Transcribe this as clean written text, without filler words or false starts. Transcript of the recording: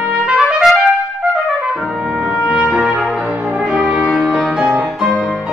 (no speech)